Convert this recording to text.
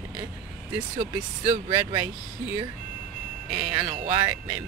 This soap is still red right here, and I don't know why.